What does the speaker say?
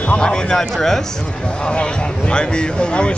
I mean, that dress? I mean, holy.